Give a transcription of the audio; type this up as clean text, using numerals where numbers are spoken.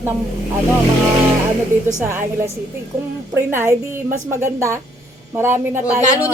Ng ano, mga ano dito sa Angeles City. Kung free na, edi mas maganda. Marami na tayo. Lalo.